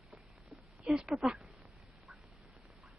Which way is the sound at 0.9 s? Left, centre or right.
Centre.